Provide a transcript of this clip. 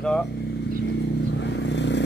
Đó.